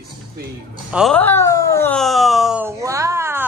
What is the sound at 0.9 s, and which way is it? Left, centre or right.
Speech, centre.